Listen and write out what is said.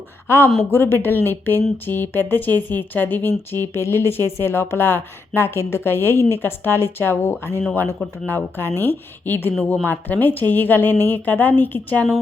ఆ ముగ్గురు బిడ్డల్ని పెంచి పెద్ద చేసి చదివించి పెళ్ళిళ్ళు చేసే లోపల నాకెందుకయ్యే ఇన్ని కష్టాలు ఇచ్చావు అని నువ్వు అనుకుంటున్నావు. కానీ ఇది నువ్వు మాత్రమే చెయ్యగలేని కదా నీకు ఇచ్చాను.